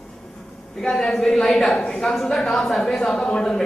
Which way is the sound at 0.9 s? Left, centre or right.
Centre.